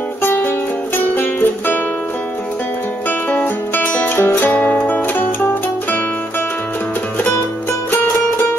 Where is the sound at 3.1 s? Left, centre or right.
Left.